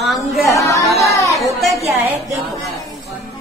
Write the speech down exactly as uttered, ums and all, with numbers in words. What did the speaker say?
बांगर होता क्या है, देखो।